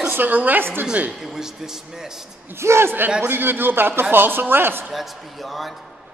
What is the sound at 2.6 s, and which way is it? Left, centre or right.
A man's voice, right.